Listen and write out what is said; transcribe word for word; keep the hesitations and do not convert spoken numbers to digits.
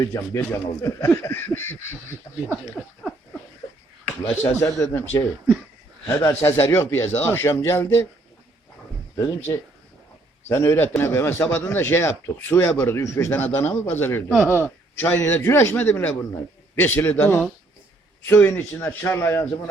Bir can, bir can oldu. Ulan Seser dedim şey. Neden Seser yok piyasada. Akşam geldi. Dedim ki sen öğrettin hemen sabahın da şey yaptık. Su yaparız. Üç beş tane dana mı pazar öldü. Çayını da güreşmedi bile bunlar. Besili dana. Suyun içine çarlayansın.